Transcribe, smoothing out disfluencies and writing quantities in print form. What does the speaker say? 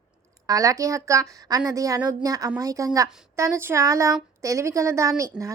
అలాగే అక్క అన్నది అనుజ్ఞ అమాయకంగా. తను చాలా తెలివిగలదాన్ని.